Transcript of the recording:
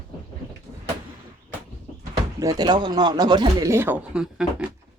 เหลือแต่เราข้างนอกเราบ่ทันได้แล้ว